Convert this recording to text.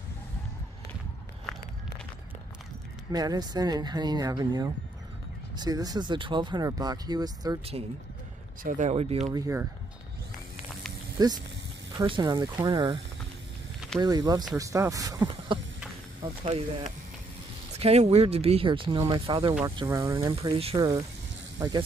Madison and Henning Avenue. See, this is the 1200 block. He was 13, so that would be over here. This person on the corner really loves her stuff. I'll tell you that. It's kind of weird to be here to know my father walked around, and I'm pretty sure, I guess.